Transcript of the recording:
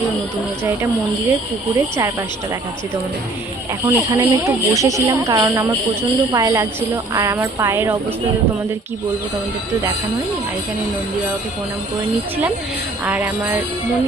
নতুন হয়েছে। এটা মন্দিরের পুকুরের চারপাশটা দেখাচ্ছি তোমাদের। এখন এখানে আমি একটু বসেছিলাম, কারণ আমার প্রচণ্ড পায়ে লাগছিল। আর আমার পায়ের অবস্থা তো তোমাদের কি বলবো, তোমাদের তো দেখানো হয়নি। আর এখানে নন্দী বাবাকে প্রণাম করে নিচ্ছিলাম। আর আমার মনি।